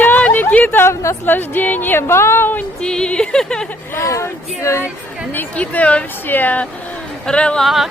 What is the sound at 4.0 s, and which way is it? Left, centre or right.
Speech, left.